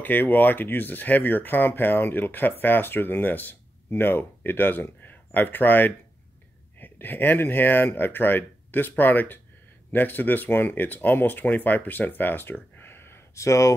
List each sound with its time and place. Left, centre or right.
0.0 s speech: left